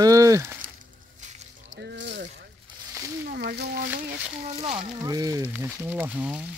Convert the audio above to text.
Ừ. Nó mà rong nó ít không nó lỏ nữa. Ừ, không lỏ hả?